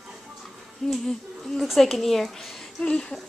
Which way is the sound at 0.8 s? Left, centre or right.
Centre.